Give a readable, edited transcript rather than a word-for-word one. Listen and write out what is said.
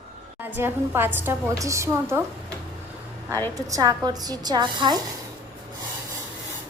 আজ এখন 5টা 25 মতো, আর একটু চা করছি, চা খাই।